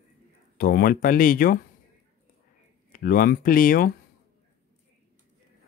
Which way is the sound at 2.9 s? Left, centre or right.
Left.